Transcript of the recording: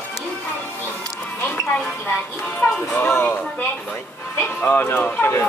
Oh no.